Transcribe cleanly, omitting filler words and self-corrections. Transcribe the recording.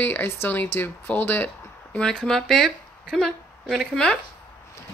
I still need to fold it. You want to come up, babe? Come on. You want to come up?